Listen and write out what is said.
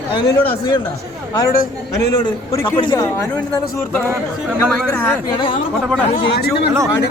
അനുവിനോട് അസൂയുണ്ടോ? ആരോട്? അനുവിനോട്. ഒരിക്കലും. അനു എന്റെ നല്ല സുഹൃത്താണ്. ഞാൻ ഭയങ്കര ഹാപ്പിയാണ്. അനു ജയിച്ചു.